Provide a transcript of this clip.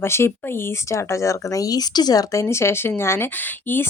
പക്ഷേ ഇപ്പോൾ ഈസ്റ്റാട്ടോ ചേർക്കുന്നത്. ഈസ്റ്റ് ചേർത്തതിന് ശേഷം ഞാൻ ഈ